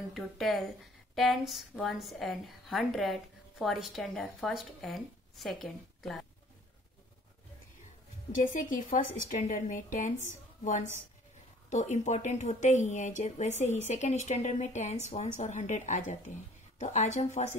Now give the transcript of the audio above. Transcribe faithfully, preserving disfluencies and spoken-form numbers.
To tell tens, ones and hundred for standard first and second class. जैसे कि first standard में tense, once तो important होते ही हैं, वैसे ही सेकेंड स्टैंडर्ड में टेंस, वंस और हंड्रेड आ जाते हैं। तो आज हम फर्स्ट।